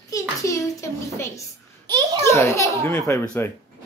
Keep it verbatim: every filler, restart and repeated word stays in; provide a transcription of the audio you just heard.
Into somebody's face. Say, do me a favor, say.